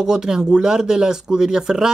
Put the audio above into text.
Logo triangular de la escudería Ferrari.